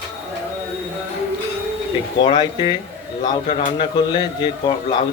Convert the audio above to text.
এই কড়াইতে লাউটা রান্না করলে যে লাউ।